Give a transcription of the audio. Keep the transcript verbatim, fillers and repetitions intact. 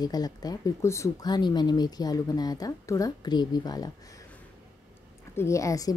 का लगता है। बिल्कुल सूखा नहीं मैंने मेथी आलू बनाया था, थोड़ा ग्रेवी वाला। तो ये ऐसे।